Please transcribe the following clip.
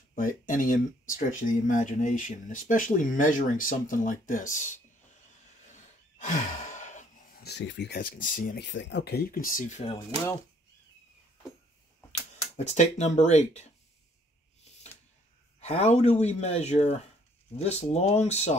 by any stretch of the imagination, and especially measuring something like this. Let's see if you guys can see anything. Okay, you can see fairly well. Let's take number 8. How do we measure this long side?